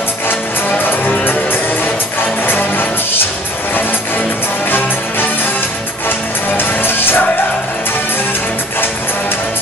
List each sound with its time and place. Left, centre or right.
0.7 s music: left
6.0 s music: left